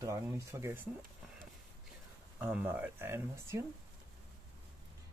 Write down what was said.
Tragen nicht vergessen. Einmal einmassieren.